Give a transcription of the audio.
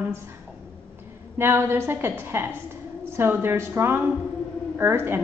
Now there's like a test. So there's strong earth and